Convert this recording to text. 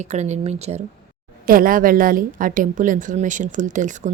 ఇక్కడ నిర్మించారు. ఎలా వెళ్ళాలి, ఆ temple information full తెలుసుకుందాం.